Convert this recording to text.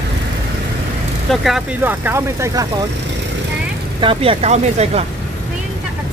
ចុះក្រៅពីលក់អាកោមានស្អីខ្លះបង? ចា ក្រៅពីអាកោមានស្អីខ្លះ? មានទឹក។